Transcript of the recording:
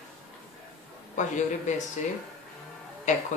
Qua ci dovrebbe essere, ecco.